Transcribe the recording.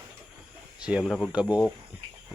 Siyam ra pud kabuok.